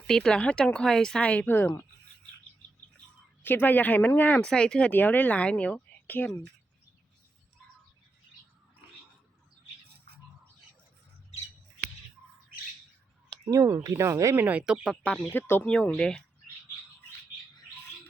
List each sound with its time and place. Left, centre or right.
0.1 s speech: centre
3.4 s speech: left; by 4.9 s centre
4.9 s speech: left
13.5 s speech: right
14.3 s speech: right
15.3 s speech: left
15.6 s speech: centre